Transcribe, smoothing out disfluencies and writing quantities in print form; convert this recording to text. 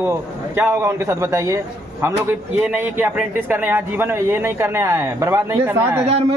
वो क्या होगा उनके साथ बताइए। हम लोग ये नहीं है कि अप्रेंटिस करने यहाँ जीवन ये नहीं करने आए हैं, बर्बाद नहीं करने आए हैं। 7,000 में।